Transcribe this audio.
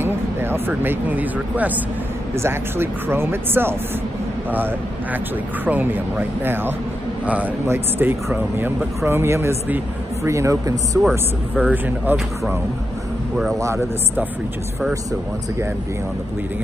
Now for making these requests is actually Chrome itself. Actually Chromium right now. It might stay Chromium, but Chromium is the free and open source version of Chrome, where a lot of this stuff reaches first. So once again, being on the bleeding